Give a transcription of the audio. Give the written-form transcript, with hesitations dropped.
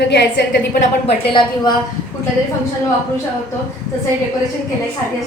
घ्यायचं आणि कधी पण आपण बर्थडेला किंवा कुठल्या तरी फंक्शनला वापरू शकतो. तसं हे डेकोरेशन केलंय खाली.